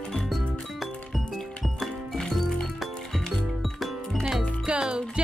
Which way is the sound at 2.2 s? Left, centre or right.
Centre.